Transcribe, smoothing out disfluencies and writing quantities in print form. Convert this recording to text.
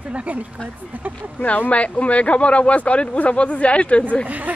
Solange er nicht kotzt. Na, und meine Kamera weiß gar nicht, auf was er sich einstellen soll.